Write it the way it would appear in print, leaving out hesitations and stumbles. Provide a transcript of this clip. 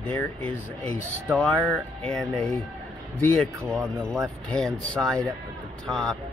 There is a star and a vehicle on the left-hand side up at the top.